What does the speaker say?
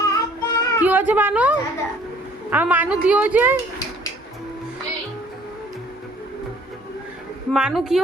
কি হয়েছে মানু? আমার মানু কি হয়েছে? মানু কি?